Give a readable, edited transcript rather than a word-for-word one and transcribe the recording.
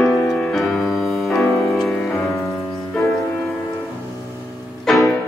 (no speech)